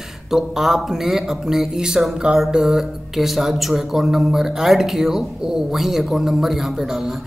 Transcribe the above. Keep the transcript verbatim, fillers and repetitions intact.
तो आपने अपने ई श्रम कार्ड के साथ जो account number add किए हो वो वही अकाउंट नंबर यहाँ पे डालना है।